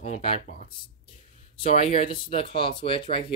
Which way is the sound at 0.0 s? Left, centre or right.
Left.